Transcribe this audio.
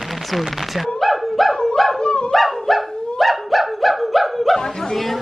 做瑜伽。